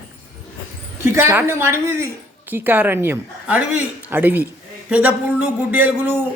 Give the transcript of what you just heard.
కికారణ్యం అడవిది. కీకారణ్యం అడవి. అడవి. పెద్ద పుళ్ళు, గుడ్డేలుగులు.